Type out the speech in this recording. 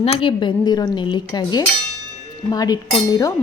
ಚೆನ್ನಾಗಿ ಬೆಂದಿರೋ ನೆಲ್ಲಿಕಾಯಿಗೆ ಮಾಡಿಟ್ಕೊಂಡಿರೋ.